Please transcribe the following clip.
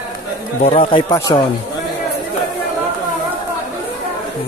Boracay Passion.